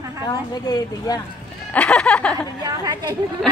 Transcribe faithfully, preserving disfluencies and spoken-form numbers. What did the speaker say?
Không, cái gì tự do. Tự do hả chị?